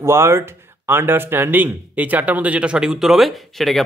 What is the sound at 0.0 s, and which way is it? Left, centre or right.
Speech, right.